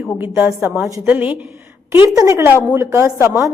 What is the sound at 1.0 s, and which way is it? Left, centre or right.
Speech, right.